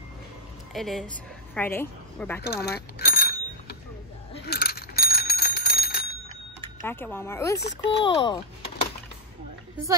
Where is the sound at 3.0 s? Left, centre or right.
Left.